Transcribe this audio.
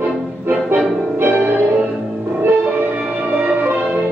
(no speech)